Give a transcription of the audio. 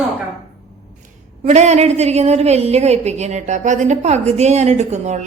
നോക്കാം. ഇവിടെ ഞാൻ എടുത്തിരിക്കുന്ന ഒരു വലിയ കയ്പ്പയ്ക്കാണ് കേട്ടോ. അപ്പൊ അതിന്റെ പകുതിയെ ഞാൻ എടുക്കുന്നുള്ളൂ.